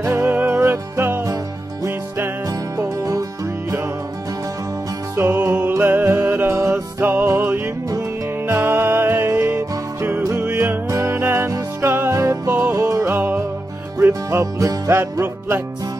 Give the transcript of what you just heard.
America, we stand for freedom. So let us all unite to yearn and strive for our republic that reflects.